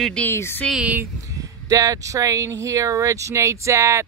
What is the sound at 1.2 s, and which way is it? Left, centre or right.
Speech, right.